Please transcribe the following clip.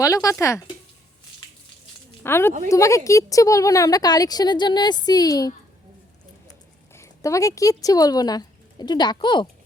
বলো কথা। আমরা তোমাকে কিচ্ছু বলবো না, আমরা কালেকশনের জন্য এসেছি, তোমাকে কিচ্ছু বলবো না, একটু ডাকো।